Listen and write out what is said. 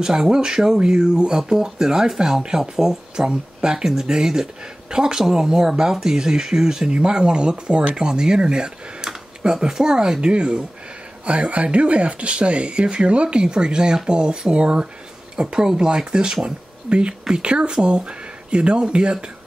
I will show you a book that I found helpful from back in the day that talks a little more about these issues, and you might want to look for it on the internet. But before I do, I do have to say, if you're looking, for example, for a probe like this one, be careful you don't get